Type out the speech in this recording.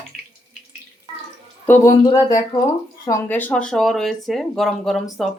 তো বন্ধুরা দেখো, সঙ্গে শসাও রয়েছে, গরম গরম সব।